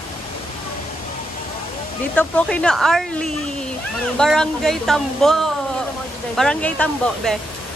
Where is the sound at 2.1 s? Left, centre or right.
Centre.